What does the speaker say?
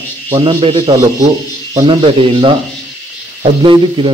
Ponnampet taluk ಪೊನ್ನಂಪೇಟೆಯಿಂದ 15 kilometre.